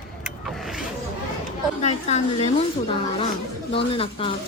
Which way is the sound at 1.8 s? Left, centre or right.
Left.